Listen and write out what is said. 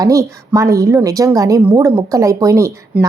కానీ మన ఇల్లు నిజంగానే మూడు ముక్కలైపోయినాయి.